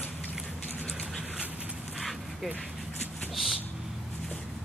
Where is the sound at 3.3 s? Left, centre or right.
Centre.